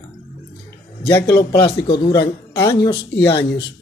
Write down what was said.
Ya que los plásticos duran años y años.